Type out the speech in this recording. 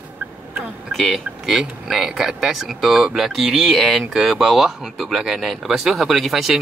Okey. Naik ke atas untuk belah kiri and ke bawah untuk belah kanan. Lepas tu apa lagi function?